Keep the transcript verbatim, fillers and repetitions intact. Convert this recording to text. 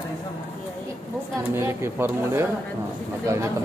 Memiliki formulir, nah, maka ini.